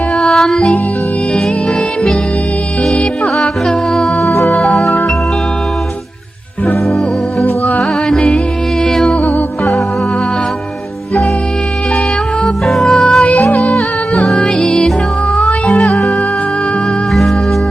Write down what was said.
ยามนี้ มีผักกา ทั่วแนวป่า แนวไพร ไม่น้อยเลย